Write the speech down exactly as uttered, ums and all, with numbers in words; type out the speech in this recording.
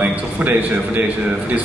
Toch voor, deze, voor, deze, voor dit.